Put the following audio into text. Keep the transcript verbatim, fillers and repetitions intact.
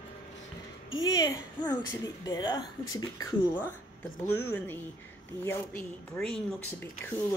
Yeah, that looks a bit better. Looks a bit cooler. The blue and the, the yellow, the green looks a bit cooler.